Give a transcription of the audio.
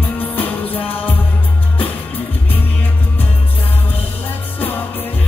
When the phone's out, you can meet me at the moon tower. Let's all get.